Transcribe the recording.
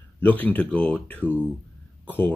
Looking to go to Cork.